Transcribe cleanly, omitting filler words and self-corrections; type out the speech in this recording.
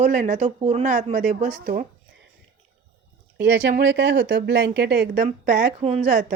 आहे ना तो पूर्ण आतमध्ये बसतो. याच्यामुळे काय होतं, ब्लँकेट एकदम पॅक होऊन जातं.